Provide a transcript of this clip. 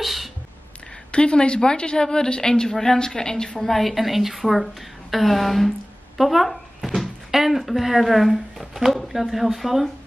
Drie van deze bandjes hebben we. Dus eentje voor Renske, eentje voor mij en eentje voor papa. En we hebben... Oh, ik laat de helft vallen.